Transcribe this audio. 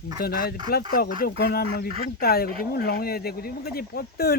Txog ntawd plab toj kuv coj kaug no movie poob tas kuv cia muab hloov ces kuv cia muab koj cia pov twg.